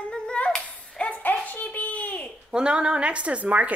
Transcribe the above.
And then this is H-E-B. Well, no, next is Market.